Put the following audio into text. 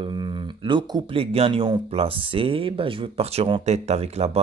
Le couplet gagnant placé, bah, je vais partir en tête avec la